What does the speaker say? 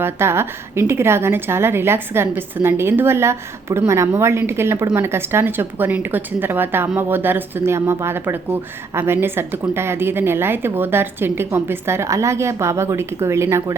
తర్వాత ఇంటికి రాగానే చాలా రిలాక్స్గా అనిపిస్తుందండి. ఎందువల్ల ఇప్పుడు మన అమ్మ వాళ్ళ ఇంటికి వెళ్ళినప్పుడు మన కష్టాన్ని చెప్పుకొని ఇంటికి వచ్చిన తర్వాత అమ్మ ఓదారుస్తుంది, అమ్మ బాధపడకు, అవన్నీ సర్దుకుంటాయి, అది ఇదని ఎలా అయితే ఓదార్చి ఇంటికి పంపిస్తారో అలాగే బాబా గుడికి వెళ్ళినా కూడా.